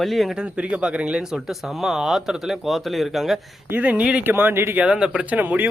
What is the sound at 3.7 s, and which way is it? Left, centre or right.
Speech, right.